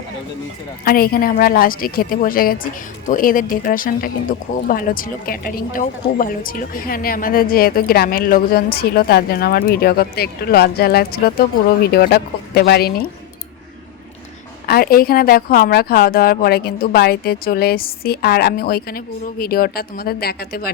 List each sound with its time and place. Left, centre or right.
0.9 s speech: left
14.7 s speech: left